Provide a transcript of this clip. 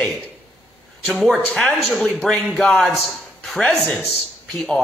To more tangibly bring God's presence,